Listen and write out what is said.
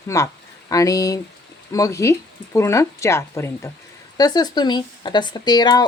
माप आणि मग ही पूर्ण 4पर्यंत. तसंच तुम्ही आता 13.